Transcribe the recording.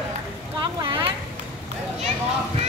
Con là.